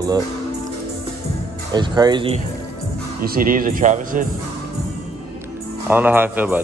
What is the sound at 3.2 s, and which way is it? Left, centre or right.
Speech, right.